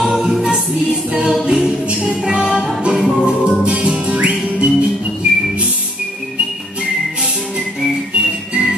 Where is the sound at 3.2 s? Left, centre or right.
Right.